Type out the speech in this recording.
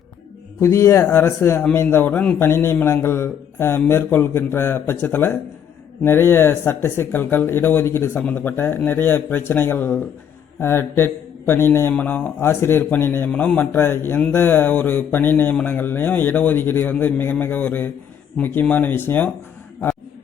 புதிய அரசு அமைந்தவுடன் பணி நியமனங்கள் மேற்கொள்கின்ற பட்சத்தில் நிறைய சட்ட சிக்கல்கள், இடஒதுக்கீடு சம்மந்தப்பட்ட நிறைய பிரச்சனைகள், டெட் பணி நியமனம், ஆசிரியர் பணி நியமனம், மற்ற எந்த ஒரு பணி நியமனங்கள்லையும் இடஒதுக்கீடு வந்து மிக மிக ஒரு முக்கியமான விஷயம்.